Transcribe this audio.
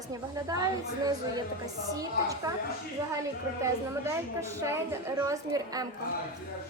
Виглядають. Знизу є така сіточка. Взагалі крутезна моделька, Shein, розмір М.